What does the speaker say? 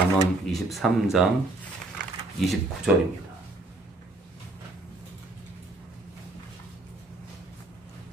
잠언 23장 29절입니다.